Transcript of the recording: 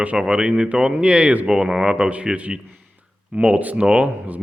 Awaryjny to on nie jest, bo ona nadal świeci mocno.